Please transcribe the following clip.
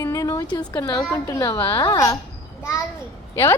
నిన్ను నువ్వు చూసుకుని నవ్వుకుంటున్నావా? ఎవరు?